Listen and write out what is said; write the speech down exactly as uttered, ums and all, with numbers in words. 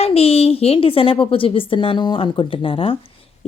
అండి, ఏంటి శనగపప్పు చూపిస్తున్నాను అనుకుంటున్నారా?